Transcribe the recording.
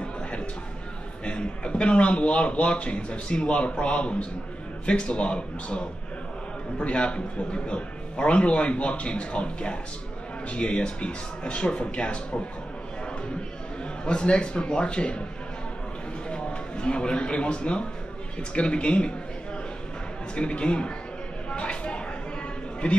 Ahead of time. And I've been around a lot of blockchains. I've seen a lot of problems and fixed a lot of them, so I'm pretty happy with what we built. Our underlying blockchain is called GASP, G-A-S-P. That's short for Gas Protocol. What's next for blockchain? Isn't that what everybody wants to know? It's going to be gaming. It's going to be gaming. By far. Video.